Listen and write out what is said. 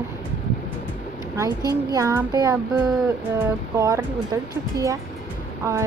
I think यहाँ पे अब कॉर्न उतर चुकी है और।